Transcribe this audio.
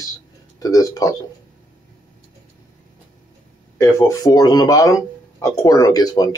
To this puzzle. If a 4 is on the bottom, a quarter note gets one.